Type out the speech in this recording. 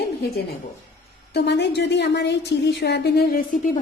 ভেজে নেব। তোমাদের যদি আমার এই চিলি সয়াবিনের রেসিপি